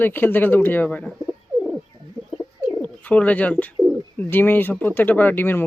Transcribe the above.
খেলতে খেলতে উঠে যাবে পায়রা। ফুল রেজাল্ট। ডিমেই সব, প্রত্যেকটা পায়রা ডিমের মুখ।